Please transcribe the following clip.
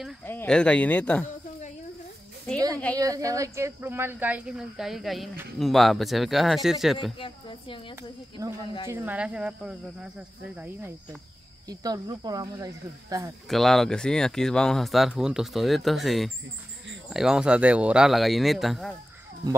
Es gallinita. Sí, son gallinas. Yo diciendo que es plumar el gallo, que no es gallo, es gallina. Va, pues Chepe, ¿qué vas a decir, Chepe? No, pues muchísimas gracias, va, por donar esas tres gallinas y todo el grupo lo vamos a disfrutar. Claro que sí, aquí vamos a estar juntos toditos y ahí vamos a devorar la gallinita.